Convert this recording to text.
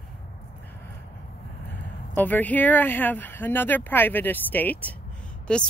Over here I have another private estate. This